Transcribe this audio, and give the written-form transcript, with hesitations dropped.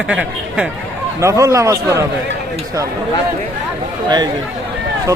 নফল নামাজ পড়া হবে ইনশাআল্লাহ। এই যে।